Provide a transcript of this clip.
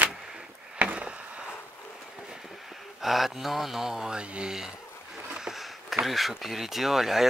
Одно новое. Крышу переделали. А